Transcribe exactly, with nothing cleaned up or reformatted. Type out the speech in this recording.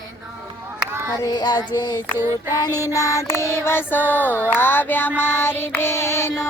અરે આજે ચૂંટણીના દિવસો આવ્યા મારી બહેનો.